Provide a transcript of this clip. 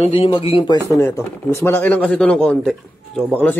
Hindi yung magiging pwesto nito. Mas malaki lang kasi ito ng konti. So, baklasin.